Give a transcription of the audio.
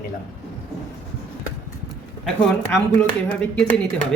নিলাম। এখন আমগুলোকে এভাবে কেচে নিতে হবে।